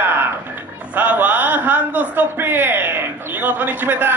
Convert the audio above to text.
さあワンハンドストッピング、見事に決めた。